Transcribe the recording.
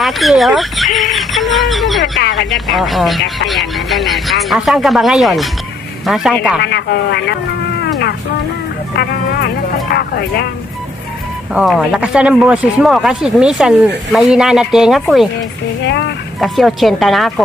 Ate, oh. Ano, pumunta ako dyan. Oo. Asan ka ba ngayon? Asan ka? Hindi naman ako, ano, anak mo na. Para, ano, punta ako dyan. Oh, lakasan ng boses mo kasi minsan mahina na tenga ko eh. Sige, sige. Kasi 80 na ako.